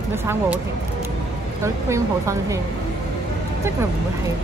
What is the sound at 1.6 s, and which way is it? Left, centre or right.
Speech, centre.